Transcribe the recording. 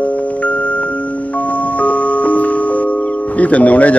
呢段路咧就。